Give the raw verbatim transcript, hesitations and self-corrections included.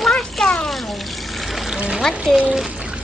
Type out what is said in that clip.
Wow. What do?